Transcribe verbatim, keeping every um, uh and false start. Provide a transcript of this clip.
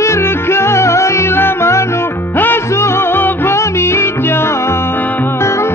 Cercai la mano a sua famiglia.